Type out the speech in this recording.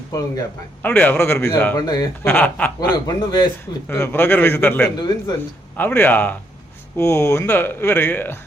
இப்பவும் கேட்பேன். அப்படியா? புரோக்கர் பீஸா? பொண்ணு ஒரு பொண்ணு பேச. புரோக்கர் ஃபீஸ் தரல. வின்சென்ட். அப்படியா? ஓ, இந்த இவர்.